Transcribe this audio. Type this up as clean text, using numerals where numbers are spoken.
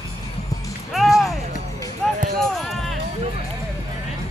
Hey! Let's go!